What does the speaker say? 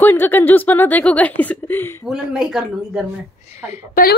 इनका कंजूसपना देखो guys. Woollen मैं ही कर लूंगी घर में। पहले।